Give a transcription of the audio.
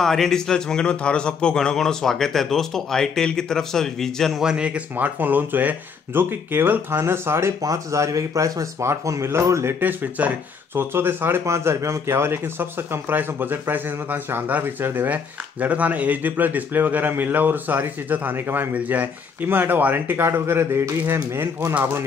Aryan digital चमंगड़ में थारो सबको घणो घणो स्वागत है। दोस्तों आईटेल की तरफ से विजन 1 एक स्मार्टफोन लॉन्च हुआ है जो कि केवल थाने 5,500 रुपये की प्राइस में स्मार्टफोन मिल रहा है और लेटेस्ट फीचर सोचो तो 5,500 रुपये में क्या हुआ, लेकिन सबसे कम प्राइस में बजट प्राइस में थाने शानदार फीचर देवे जड़ा थाने HD+ display वगैरह मिल रहा है और सारी चीजें थाने के मिल जाए। इनमें वारंटी कार्ड वगैरह दे दी है। मेन फोन आपको।